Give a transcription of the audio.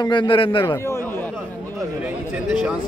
Gönderenler var. Sen de şans.